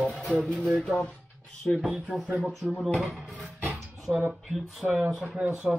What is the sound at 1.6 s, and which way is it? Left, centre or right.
Speech, left.